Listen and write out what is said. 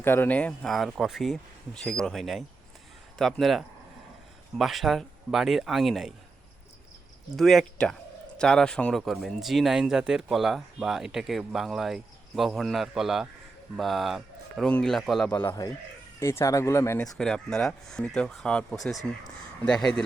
কারণে আর কফি সেগুলো হয় নাই। তো আপনারা বাড়ির আঙিনায় দু একটা চারা সংগ্রহ করবেন, G9 জাতের কলা, বা এটাকে বাংলায় গভর্নর কলা বা রঙ্গিলা কলা বলা হয়। এই চারাগুলো ম্যানেজ করে আপনারা, আমি তো খাওয়ার প্রসেসিং দেখাই দিলাম।